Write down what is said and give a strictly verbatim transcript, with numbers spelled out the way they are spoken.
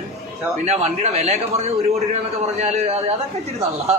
പിന്നെ വണ്ടിയുടെ വിലയൊക്കെ പറഞ്ഞ് ഒരു കോടി രൂപ എന്നൊക്കെ പറഞ്ഞാൽ അത് അതൊക്കെ ഇച്ചിരി തള്ള.